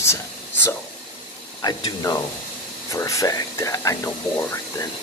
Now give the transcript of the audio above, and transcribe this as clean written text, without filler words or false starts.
So, I do know for a fact that I know more than